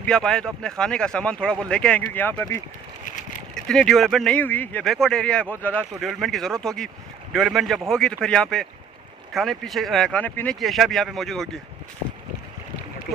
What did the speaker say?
भी आप आए तो अपने खाने का सामान थोड़ा बहुत लेके आएँ, क्योंकि यहाँ पे अभी इतनी डेवलपमेंट नहीं हुई, ये बैकवर्ड एरिया है बहुत ज़्यादा, तो डेवलपमेंट की ज़रूरत होगी। डेवलपमेंट जब होगी तो फिर यहाँ पे खाने पीने की अशिया भी यहाँ पे मौजूद होगी।